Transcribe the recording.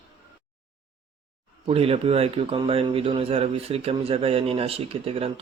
पुढील PYQ combine B 2020 रिकामी जागा यांनी नाशिक येथे ग्रंथ.